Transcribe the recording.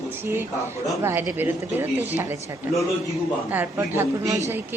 গুছিয়ে বাইরে বেরোতে বেরোতে 6:30। তারপর ঠাকুরমশাইকে।